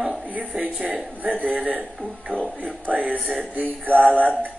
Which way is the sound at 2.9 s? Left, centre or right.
Right.